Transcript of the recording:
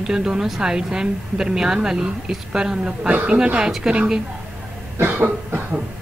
जो दोनों साइड्स हैं दरमियान वाली, इस पर हम लोग पाइपिंग अटैच करेंगे।